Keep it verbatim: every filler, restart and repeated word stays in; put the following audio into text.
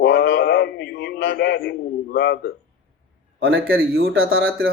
ওয়ালাম ইউলাদ। ইউলাদ। অনেকের ইউটা তাড়াতাড়ি।